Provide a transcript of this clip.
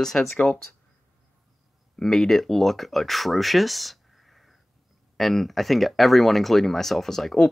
This head sculpt made it look atrocious. And I think everyone, including myself, was like, oh,